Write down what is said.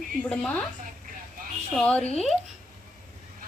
బుడమా, sorry.